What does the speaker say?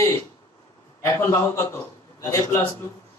এখন বাহু কত? A plus 2।